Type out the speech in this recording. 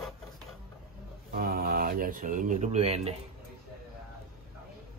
Giả sử như WN đi.